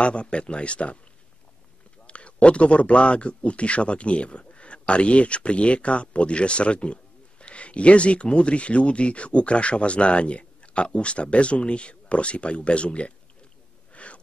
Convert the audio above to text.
Glava 15. Odgovor blag utišava gnjev, a riječ prijeka podiže srdnju. Jezik mudrih ljudi ukrašava znanje, a usta bezumnih prosipaju bezumlje.